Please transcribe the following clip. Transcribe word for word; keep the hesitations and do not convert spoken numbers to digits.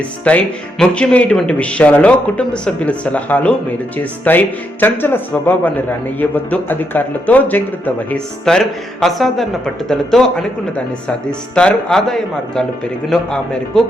చేస్తాయి. ముఖ్యమైనటువంటి విషయాలలో కుటుంబ సభ్యుల సలహాలు మేలు చేస్తాయి. చంచల స్వభావాన్ని రానియ్యవద్దు. అధికారులతో జాగ్రత్త వహిస్తారు. అసాధారణ పట్టుదలతో అనుకున్న దాన్ని సాధిస్తారు. ఆదాయ మార్గాలు పెరుగును. ఆ మేరకు.